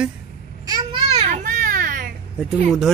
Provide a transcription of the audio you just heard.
এইটো মুধৈ।